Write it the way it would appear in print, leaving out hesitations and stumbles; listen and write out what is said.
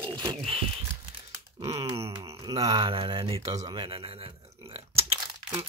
Ne, ne, ne, ni to za mene, ne, ne, ne.